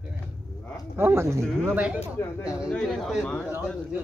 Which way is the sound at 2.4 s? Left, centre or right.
Centre.